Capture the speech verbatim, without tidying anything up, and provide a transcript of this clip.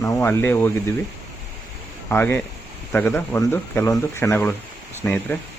ನಾವು ಅಲ್ಲೇ ಹೋಗಿದ್ದೀವಿ. ಹಾಗೆ ತೆಗೆದ ಒಂದು ಕೆಲವೊಂದು ಕ್ಷಣಗಳು ಸ್ನೇಹಿತರೆ.